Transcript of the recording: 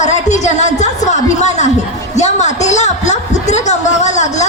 मराठी जनांचा स्वाभिमान आहे. या मातेला आपला पुत्र गमवावा लागला.